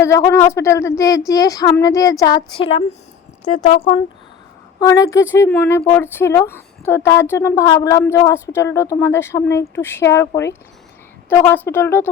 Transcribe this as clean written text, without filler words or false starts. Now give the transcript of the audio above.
যখন হসপিটাল দিয়ে সামনে দিয়ে যাচ্ছিলাম তো তখন অনেক কিছুই মনে পড়ছিল। তো তার জন্য ভাবলাম যে হসপিটালটা তোমাদের সামনে একটু শেয়ার করি। তো হসপিটালটা।